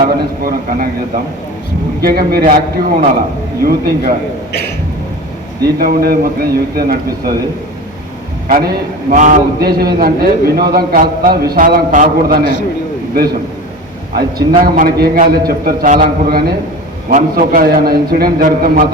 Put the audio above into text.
Awareness programme conduct చేద్దాం. ముఖ్యంగా మీరు యాక్టివ్గా ఉండాలి. యూత్ ఇంకా దీంట్లో ఉండేది మొత్తం యూతే నడిపిస్తుంది. కానీ మా ఉద్దేశం ఏంటంటే వినోదం కాస్త విషాదం కాకూడదనే ఉద్దేశం. అది చిన్నగా మనకేం కాదులే చెప్తారు చాలా అనుకుంటారు, కానీ వన్స్ ఒక ఏమైనా ఇన్సిడెంట్ జరిగితే మాత్రం.